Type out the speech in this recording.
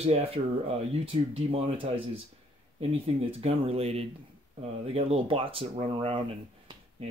After YouTube demonetizes anything that's gun related, they got little bots that run around and